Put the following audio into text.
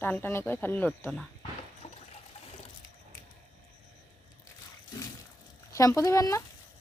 টানটানি করে তাহলে লড়তো না। শ্যাম্পু দেবেন না?